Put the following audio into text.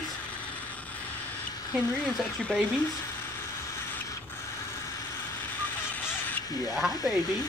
Henry, is that your babies? Yeah, hi, baby.